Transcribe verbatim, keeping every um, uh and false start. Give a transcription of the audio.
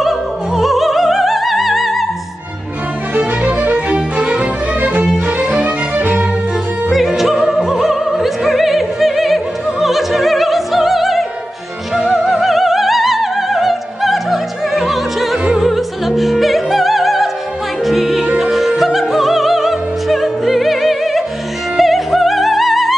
Rejoice greatly, O daughter of Zion. Shout, O daughter of Jerusalem. Behold, thy King cometh unto thee. Behold.